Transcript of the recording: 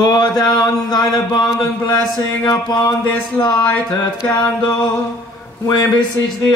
Pour down thine abundant blessing upon this lighted candle. We beseech thee,